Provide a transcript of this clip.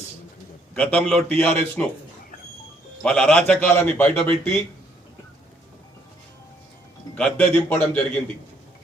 గతంలో టీఆర్ఎస్ ను వాళ్ళ అరాచకాలని బయటపెట్టి గద్దె దింపడం జరిగింది.